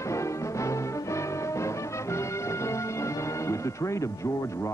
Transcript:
With the trade of George